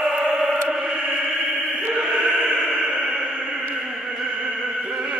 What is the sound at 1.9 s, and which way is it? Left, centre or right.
Music, right.